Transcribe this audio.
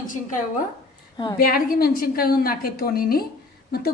ಮೆಣಸಿನ್ಕಾಯಿ ಹೂವು, ಬ್ಯಾಡಗಿ ಮೆಣಸಿನ್ಕಾಯಿ ಒಂದು ನಾಲ್ಕೈದು ತೊಗೊಂಡೀನಿ ಮತ್ತು.